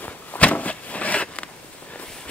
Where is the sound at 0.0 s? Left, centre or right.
Left.